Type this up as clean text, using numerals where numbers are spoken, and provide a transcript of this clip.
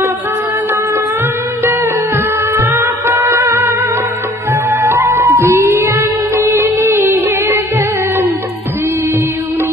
गियान।